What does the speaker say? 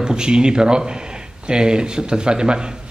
Puccini, però sono state fatte, ma.